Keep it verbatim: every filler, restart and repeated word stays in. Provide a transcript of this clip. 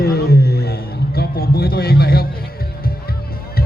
ก็ปรบมือตัวเองหน่อยครับ